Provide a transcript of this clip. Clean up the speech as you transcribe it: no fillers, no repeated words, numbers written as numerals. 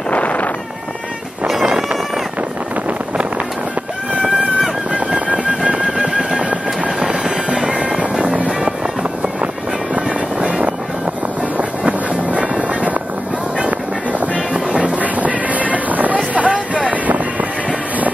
Where's the handbag?